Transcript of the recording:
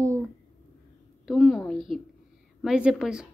Tu morre. Mas depois.